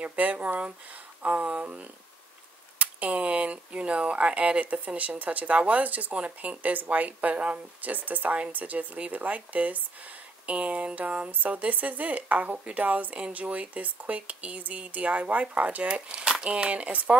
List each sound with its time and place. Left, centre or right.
0.0 s speech: right